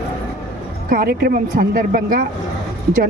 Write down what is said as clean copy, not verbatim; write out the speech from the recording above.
కార్యక్రమం సందర్భంగా.